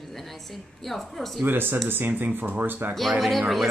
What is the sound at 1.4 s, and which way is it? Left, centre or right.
Speech, right.